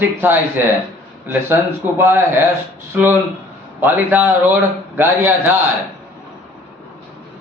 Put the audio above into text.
થાય છે. એટલે સંસ્કૃપા hair salon, Palitana road, Gariadhar.